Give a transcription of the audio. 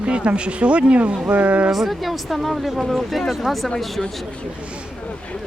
Скажіть нам, що сьогодні Сегодня устанавливали вот этот газовый счетчик.